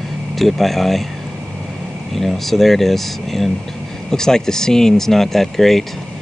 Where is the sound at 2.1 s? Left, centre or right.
Centre.